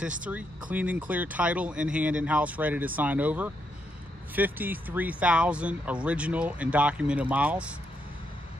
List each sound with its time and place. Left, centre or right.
0.3 s speech: centre